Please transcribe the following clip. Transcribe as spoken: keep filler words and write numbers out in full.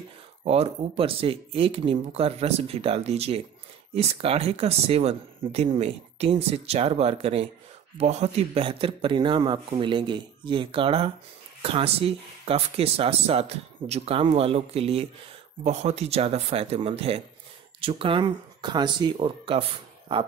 और ऊपर से एक नींबू का रस भी डाल दीजिए। इस काढ़े का सेवन दिन में तीन से चार बार करें, बहुत ही बेहतर परिणाम आपको मिलेंगे। यह काढ़ा खांसी, कफ के साथ साथ जुकाम वालों के लिए बहुत ही ज़्यादा फायदेमंद है। जुकाम, खांसी और कफ आप।